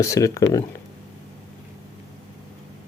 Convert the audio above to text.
Select করবেন।